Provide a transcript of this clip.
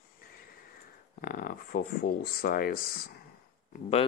For full size bed.